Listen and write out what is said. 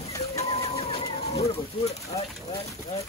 Segura, segura. Vai, vai, vai.